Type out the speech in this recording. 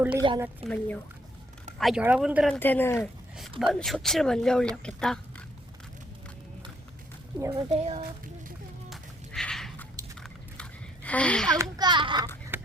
올리지 않았지만요. 아, 여러분들한테는 쇼츠를 먼저 올렸겠다. 안녕하세요. 아우가.